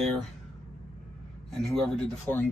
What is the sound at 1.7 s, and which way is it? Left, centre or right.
Speech, centre.